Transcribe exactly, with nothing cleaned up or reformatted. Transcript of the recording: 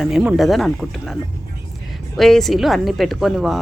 ఏమి ఉండదని అనుకుంటున్నాను. ఏసీలు అన్నీ పెట్టుకొని.